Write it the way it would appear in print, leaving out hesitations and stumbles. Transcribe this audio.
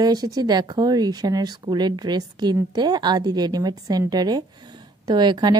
এসেছি দেখো রিশানের স্কুলের ড্রেস কিনতে আদি রেডিমেড সেন্টারে। তো এখানে।